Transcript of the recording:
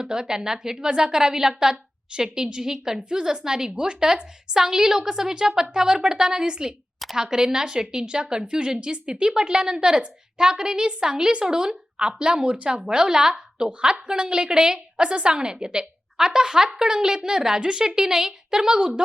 त्यांना थेट वजा करावी लागतात. शेट्टींची ही कन्फ्यूज असणारी गोष्टच सांगली लोकसभेच्या पथ्यावर पडताना दिसली. ठाकरेंना शेट्टींच्या कन्फ्युजनची स्थिती पटल्यानंतरच ठाकरेंनी सांगली सोडून आपला मोर्चा वळवला तो हातकणंगलेकडे असं सांगण्यात येते. आता हातकणंगलेतनं राजू शेट्टी नाही तर मग उद्धव.